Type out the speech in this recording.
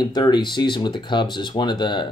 30 season with the Cubs is one of the